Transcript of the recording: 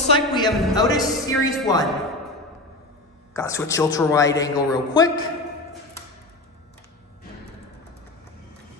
Looks like we have an Otis Series 1. Gotta switch ultra wide angle real quick.